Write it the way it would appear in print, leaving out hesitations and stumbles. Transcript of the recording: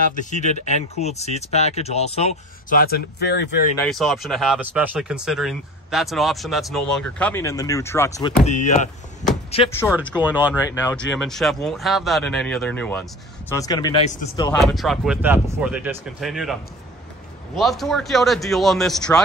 Have the heated and cooled seats package also. So that's a very, very nice option to have, especially considering that's an option that's no longer coming in the new trucks with the chip shortage going on right now. GM and Chev won't have that in any of their new ones. So it's going to be nice to still have a truck with that before they discontinued them. Love to work you out a deal on this truck.